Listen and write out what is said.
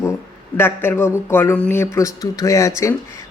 ডাক্তারবাবু কলম নিয়ে প্রস্তুত হয়ে আছেন।